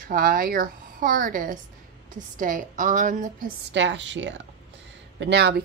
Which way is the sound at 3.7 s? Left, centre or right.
Right.